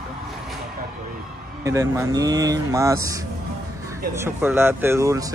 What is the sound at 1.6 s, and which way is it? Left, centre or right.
Speech, centre.